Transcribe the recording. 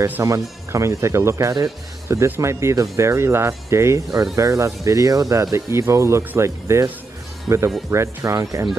There's someone coming to take a look at it. So this might be the very last day or the very last video that the Evo looks like this with the red trunk and